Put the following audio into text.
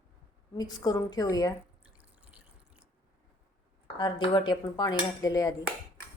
Mix करून ठेवूया. अर्धी वाटी आपण पाणी घातलेलं आहे आधी.